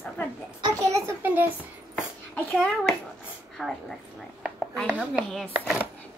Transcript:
Open this. Okay, let's open this. I can't wait how it looks like. I hope the hair is.